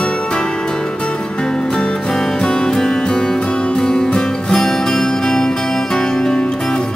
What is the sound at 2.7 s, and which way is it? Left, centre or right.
Music, centre.